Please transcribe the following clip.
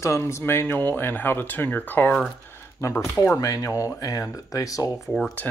Systems manual and how to tune your car number 4 manual, and they sold for